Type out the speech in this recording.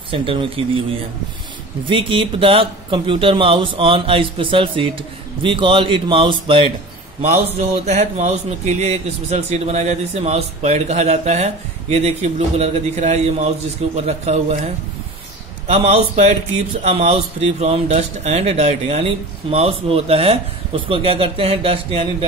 Centre में की दी हुई है। We keep the computer mouse on a special sheet, we call it mouse pad. Mouse जो होता है तो माउस के लिए एक स्पेशल सीट बनाई जाती है, इसे माउस पैड कहा जाता है। ये देखिए ब्लू कलर का दिख रहा है, ये माउस जिसके ऊपर रखा हुआ है। A mouse pad keeps a mouse free from dust and dirt, यानी माउस जो होता है उसको क्या करते हैं, डस्ट यानी।